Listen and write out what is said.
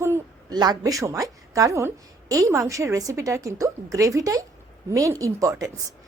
লাগবে সময়, কারণ এই মাংসের রেসিপিটার কিন্তু গ্রেভিটাই মেন ইম্পর্টেন্স।